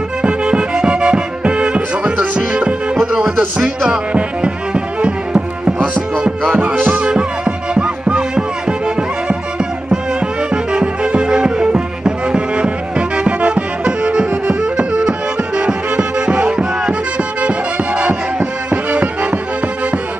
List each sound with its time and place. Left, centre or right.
0.2 s music: right
3.1 s music: centre
6.7 s music: right
7.1 s music: centre